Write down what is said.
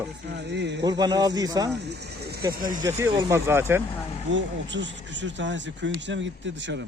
Ha, iyi. Kurbanı aldıysan kesme ücreti olmaz zaten. Bu 30 küsür tanesi köyün içine mi gitti, dışarı mı?